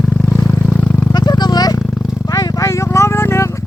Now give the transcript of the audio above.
มาเที่ยวตะเวยไปไปยกล้อไปแล้วหนึ่ง